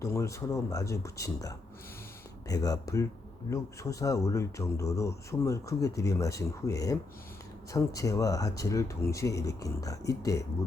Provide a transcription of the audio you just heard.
똥을 서로 마주 붙인다. 배가 불룩 솟아오를 정도로 숨을 크게 들이마신 후에 상체와 하체를 동시에 일으킨다. 이때